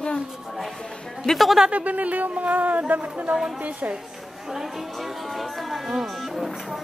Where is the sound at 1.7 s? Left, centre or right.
Right.